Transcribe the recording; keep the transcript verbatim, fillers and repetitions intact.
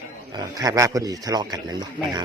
เอ่อคาดว่าเพิ่นสิทะเลาะกันแม่นบ่ปัญหา